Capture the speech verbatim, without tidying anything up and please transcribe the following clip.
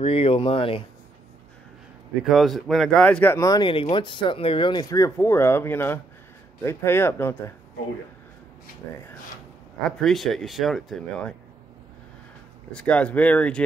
Real money. Because when a guy's got money and he wants something there's only three or four of, you know, they pay up, don't they? Oh, yeah. Man, I appreciate you showing it to me. Like, this guy's very